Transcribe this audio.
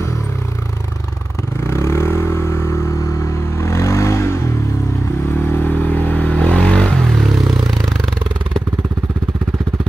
(no speech)